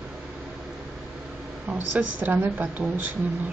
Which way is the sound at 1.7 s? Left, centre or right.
Right.